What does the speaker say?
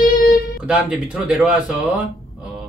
그 다음 이제 밑으로 내려와서